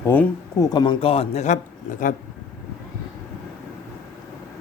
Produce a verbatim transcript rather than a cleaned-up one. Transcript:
หงส์คู่กับมังกรนะครับนะครับ